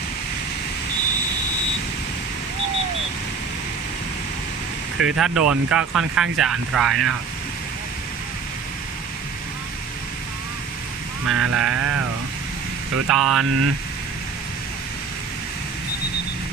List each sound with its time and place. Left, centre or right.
5.0 s speech: centre
11.3 s speech: right
13.1 s speech: centre
13.4 s speech: right